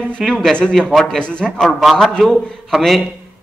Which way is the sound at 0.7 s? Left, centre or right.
Centre.